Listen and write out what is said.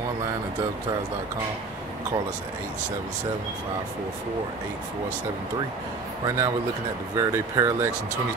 Online at dubstires.com. Call us at 877-544-8473. Right now we're looking at the Verde Parallax in